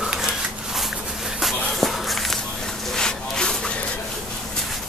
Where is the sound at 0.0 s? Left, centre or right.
Centre.